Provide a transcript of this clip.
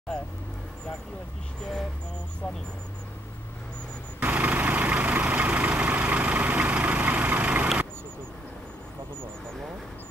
Nějaký letiště u Slaného. Co to na tohle napadlo?